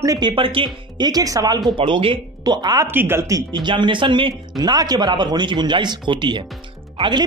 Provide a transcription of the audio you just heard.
अपने पेपर के एक एक सवाल को पढ़ोगे तो आपकी गलती एग्जामिनेशन में ना के बराबर होने की गुंजाइश होती है। अगली।